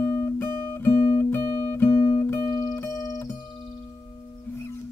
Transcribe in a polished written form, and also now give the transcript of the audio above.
(no speech)